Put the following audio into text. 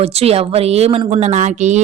వచ్చు. ఎవరు ఏమనుకున్నా నాకే.